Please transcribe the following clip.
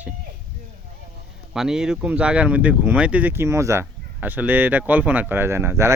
মানে এরকম জায়গার মধ্যে ঘুমাইতে যে কি মজা, আসলে এটা কল্পনা করা যায় না। যারা।